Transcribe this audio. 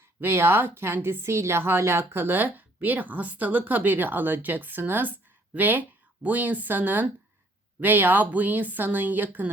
Veya kendisiyle alakalı bir hastalık haberi alacaksınız ve bu insanın veya bu insanın yakını.